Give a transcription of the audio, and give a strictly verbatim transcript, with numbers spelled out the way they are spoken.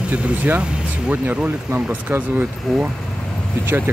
Друзья, сегодня ролик нам рассказывает о печатях.